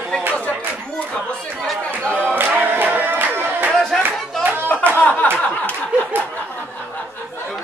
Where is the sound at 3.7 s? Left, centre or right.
Centre.